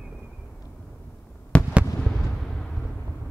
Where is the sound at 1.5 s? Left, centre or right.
Left.